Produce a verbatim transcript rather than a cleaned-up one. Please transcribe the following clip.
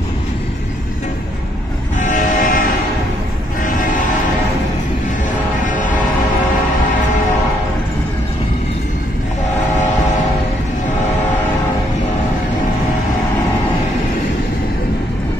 (no speech)